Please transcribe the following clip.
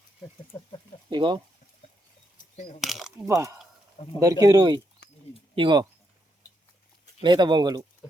ఇగో బా దొరికింది రోయ్. ఇగో లేత బొంగులు.